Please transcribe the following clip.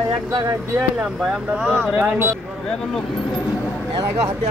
এক জায়গায় দিয়ে এলাম ভাই আমরা। এর আগে হাতে।